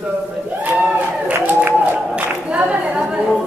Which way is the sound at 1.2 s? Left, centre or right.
Right.